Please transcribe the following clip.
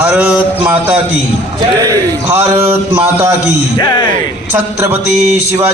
भारत माता की, भारत माता की, छत्रपती शिवाजी.